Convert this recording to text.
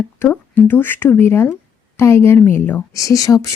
তো দুষ্টু বিড়াল টাইগার মেলো। সে সব।